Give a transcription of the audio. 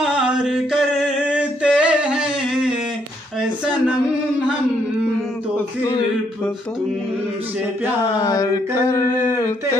करते हैं, ऐ सनम हम तो सिर्फ तुमसे प्यार करते।